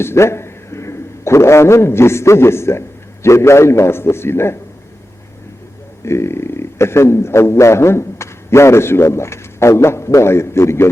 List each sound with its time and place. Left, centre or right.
0.0 s a man's voice: left
6.1 s a man's voice: left